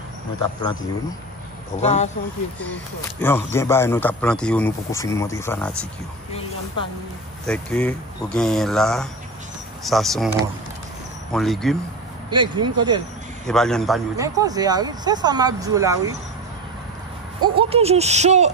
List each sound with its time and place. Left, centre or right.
1.8 s speech: left
2.6 s speech: centre
7.4 s speech: centre
11.3 s speech: centre
12.3 s speech: centre
13.5 s speech: centre
14.1 s speech: centre
17.4 s speech: centre